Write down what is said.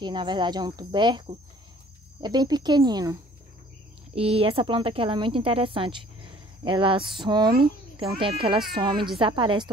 Que na verdade é um tubérculo, é bem pequenino. E essa planta aqui, ela é muito interessante. Ela some, tem um tempo que ela some, desaparece.